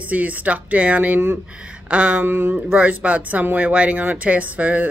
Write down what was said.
Is stuck down in Rosebud somewhere waiting on a test for